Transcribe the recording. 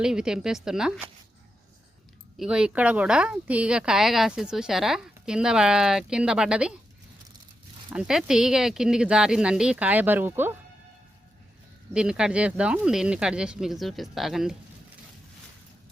ఇవి తెంపేస్తున్నా. ఇగో ఇక్కడ కూడా తీగ కాయ కాసి చూసారా, కింద పడ్డది. అంటే తీగ కిందికి జారిందండి ఈ కాయ బరువుకు. దీన్ని కట్ చేద్దాం. దీన్ని కట్ చేసి మీకు చూపిస్తాగండి.